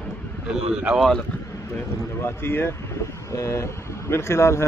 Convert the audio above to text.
العوالق النباتية من خلالها.